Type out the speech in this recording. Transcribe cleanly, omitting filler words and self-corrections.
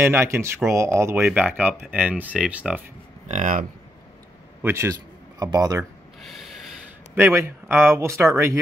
And I can scroll all the way back up and save stuff, which is a bother. But anyway, we'll start right here.